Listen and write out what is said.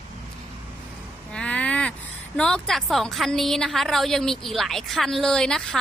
นอกจาก 2 คันนี้นะคะ เรายังมีอีกหลายคันเลยนะคะ